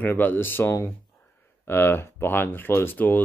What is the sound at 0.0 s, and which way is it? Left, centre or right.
Speech, left.